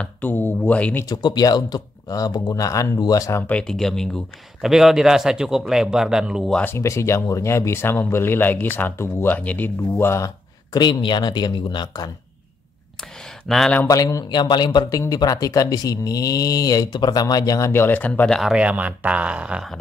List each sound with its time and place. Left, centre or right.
0.0 s speech: left
1.0 s speech: left
2.6 s speech: left
3.4 s speech: centre
4.6 s speech: centre
6.8 s speech: left
9.9 s speech: left
10.2 s speech: left
13.5 s speech: centre
13.8 s speech: left
14.3 s speech: left
15.3 s speech: left
17.6 s speech: left
18.5 s speech: centre